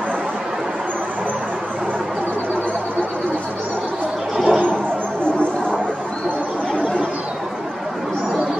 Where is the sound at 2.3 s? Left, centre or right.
Right.